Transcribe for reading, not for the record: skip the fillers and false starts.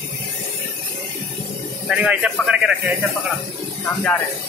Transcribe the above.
तनिक ऐसे पकड़ के रखे, ऐसे पकड़ा, हम जा रहे हैं।